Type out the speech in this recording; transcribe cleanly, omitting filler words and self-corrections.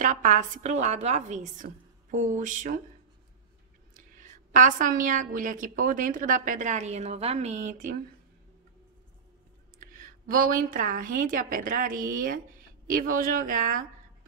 Trapasse para o lado avesso. Puxo. Passo a minha agulha aqui por dentro da pedraria novamente. Vou entrar rente à pedraria e vou jogar.